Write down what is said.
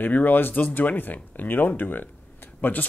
Maybe you realize it doesn't do anything and you don't do it. But just